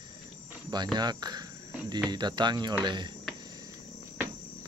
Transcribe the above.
Banyak didatangi oleh.